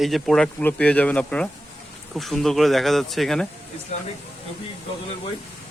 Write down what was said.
এই যে প্রোডাক্টগুলো পেয়ে যাবেন আপনারা, খুব সুন্দর করে দেখা যাচ্ছে এখানে। ইসলামিক রফি গজলের বই।